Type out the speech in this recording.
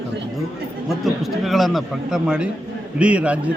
ಮತ್ತು ಪುಸ್ತಕಗಳನ್ನು ಪ್ರಕಟ ಮಾಡಿ ಇಡೀ ರಾಜ್ಯಕ್ಕೆ.